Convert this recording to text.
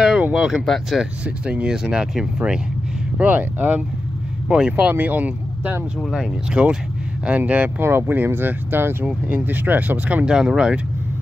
Hello and welcome back to 16 Years and Now Kim 3. Right, well, you find me on Damsel Lane, it's called, and poor old William's a damsel in distress. I was coming down the road.